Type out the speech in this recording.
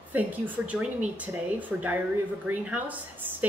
Thank you for joining me today for Diary of a Greenhouse. Stay